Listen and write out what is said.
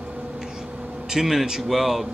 2 minutes you weld.